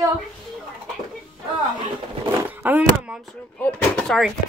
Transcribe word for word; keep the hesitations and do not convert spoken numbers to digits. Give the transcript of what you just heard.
Uh, I'm in my mom's room. Oh, sorry.